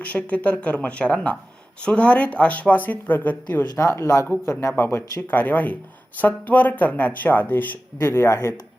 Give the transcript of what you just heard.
शिक्षकेतर कर्मचाऱ्यांना सुधारित आश्वासित प्रगती योजना लागू करण्याबाबतची कार्यवाही सत्वर करण्याचे आदेश दिले आहेत.